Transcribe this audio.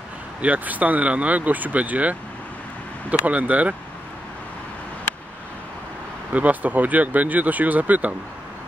Jak wstanę rano, gościu będzie, to Holender. Chyba to chodzi, jak będzie, to się go zapytam.